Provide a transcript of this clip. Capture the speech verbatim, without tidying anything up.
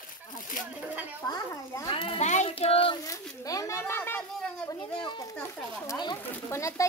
Haciendo la paja ya. Tyson. Ven, ven, ven, ven. Salir en el video que estás trabajando. Ponete.